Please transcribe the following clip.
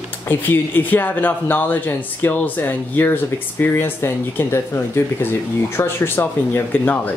If you have enough knowledge and skills and years of experience, then you can definitely do it because you trust yourself and you have good knowledge.